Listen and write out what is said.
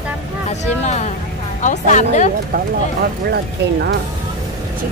À chị mà áo sàm đó. Tao lo ở là tiền nó.